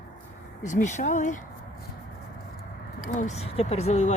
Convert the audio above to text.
Змішали. Ось тепер заливаємо.